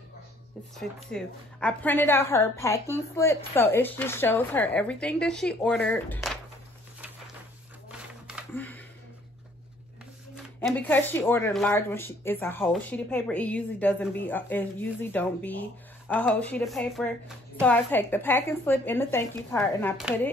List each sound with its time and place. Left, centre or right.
0.7 s speech: centre
8.5 s a sound: centre
10.3 s a woman's voice: centre